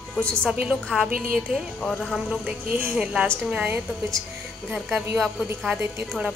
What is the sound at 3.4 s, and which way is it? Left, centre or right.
Speech, centre.